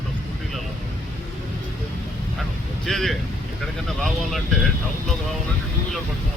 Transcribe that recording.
స్కూటీలలో. వచ్చేది ఎక్కడికైనా రావాలంటే, టౌన్లోకి రావాలంటే టూ వీలర్ పట్టుకుని.